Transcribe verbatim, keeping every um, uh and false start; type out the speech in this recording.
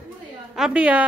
அப்படியா?